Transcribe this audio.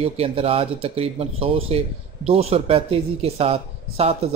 के अंदर आज तकरीबन 100 से 200 रुपये तेज़ी के साथ 7।